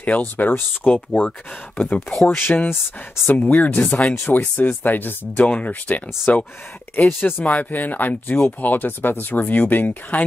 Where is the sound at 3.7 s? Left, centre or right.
Centre.